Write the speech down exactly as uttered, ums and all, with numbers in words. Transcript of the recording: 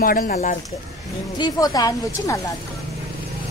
Model நல்லா இருக்கு. Three fourth hand வச்சு நல்லா இருக்கு.